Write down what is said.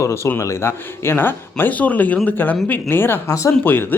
ஒரு சூழ்நிலை தான். ஏன்னா மைசூரில் இருந்து கிளம்பி நேராக ஹசன் போயிடுது.